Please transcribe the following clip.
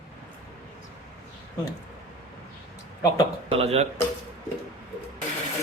টক টক। বলা যাক।